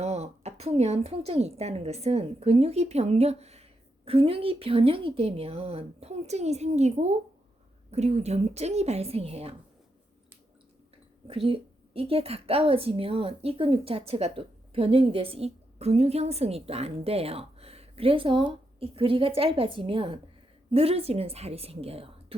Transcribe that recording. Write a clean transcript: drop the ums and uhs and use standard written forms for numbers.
아프면 통증이 있다는 것은 근육이 변형이 되면 통증이 생기고 그리고 염증이 발생해요. 그리고 이게 가까워지면 이 근육 자체가 또 변형이 돼서 이 근육 형성이 또 안 돼요. 그래서 이 거리가 짧아지면 늘어지는 살이 생겨요.